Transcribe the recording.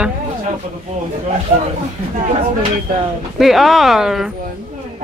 Watch out for the ball, he's going for it. We are.